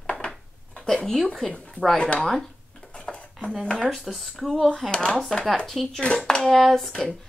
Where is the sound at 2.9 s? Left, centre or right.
Left.